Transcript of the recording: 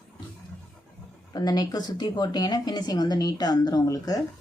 இப்போ இந்த நெக்கை சுற்றி போட்டிங்கன்னா ஃபினிஷிங் வந்து நீட்டாக வந்துடும் உங்களுக்கு.